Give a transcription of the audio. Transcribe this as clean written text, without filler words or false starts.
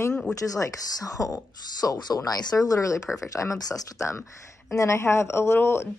Which is like so, so, so nice. They're literally perfect. I'm obsessed with them. And then I have a little